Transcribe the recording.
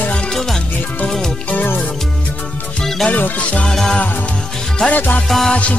Bantu bange, oh, oh. Ndabye okuswala kale kafa.